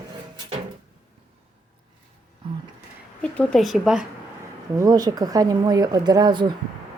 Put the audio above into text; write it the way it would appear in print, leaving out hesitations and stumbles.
От. І тут я хіба вложу, кохання моє, одразу.